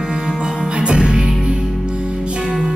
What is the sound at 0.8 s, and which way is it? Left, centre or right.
Music, right.